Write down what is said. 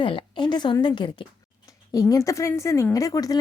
അല്ല, എന്റെ സ്വന്തം കിറുക്കി. ഇങ്ങനത്തെ ഫ്രണ്ട്സ് നിങ്ങളുടെ കൂട്ടത്തിൽ.